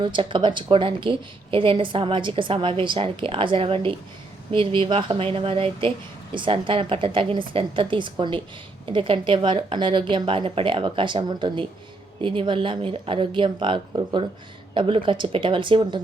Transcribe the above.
చక్కబరుచుకోవడానికి ఏదైనా సామాజిక సమావేశానికి హాజరవ్వండి. మీరు వివాహమైన వారైతే మీ సంతానం పట్ల తగిన శ్రద్ధ తీసుకోండి. ఎందుకంటే వారు అనారోగ్యం బారిన పడే అవకాశం ఉంటుంది. దీనివల్ల మీరు ఆరోగ్యం కొరకు డబ్బులు ఖర్చు పెట్టవలసి ఉంటుంది.